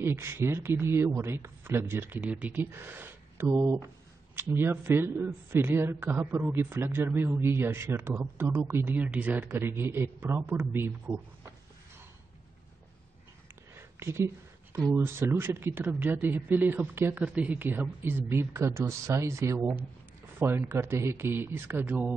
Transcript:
एक शेयर के लिए और एक फ्लेक्सचर के लिए, ठीक है। तो या फेलियर कहाँ पर होगी, फ्लेक्सचर में होगी या शेयर, तो हम दोनों के लिए डिज़ाइन करेंगे एक प्रॉपर बीम को, ठीक है। तो सोल्यूशन की तरफ जाते हैं। पहले हम क्या करते हैं कि हम इस बीम का जो साइज़ है वो फाइंड करते हैं कि इसका जो